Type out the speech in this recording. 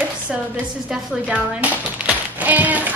So this is definitely Dallin. And